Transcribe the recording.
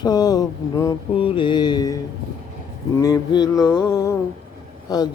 স্বপ্নপুরে নিভিল। আজ।